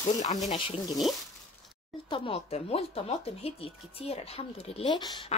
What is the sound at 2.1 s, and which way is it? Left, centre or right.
Speech, left.